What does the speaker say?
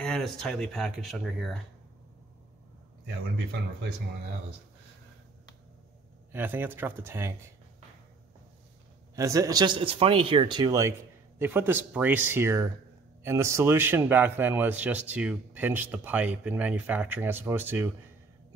And it's tightly packaged under here. Yeah, it wouldn't be fun replacing one of those. And I think I have to drop the tank. And it's funny here too, like they put this brace here, and the solution back then was just to pinch the pipe in manufacturing as opposed to